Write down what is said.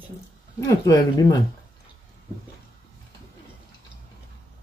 Ну, твоя любимая.